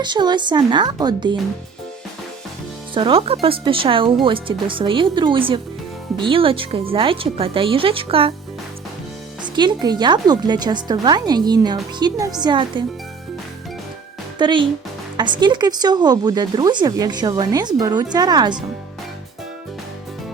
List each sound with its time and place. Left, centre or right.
0.0 s speech: centre
2.9 s speech: right
9.4 s speech: centre
14.3 s speech: centre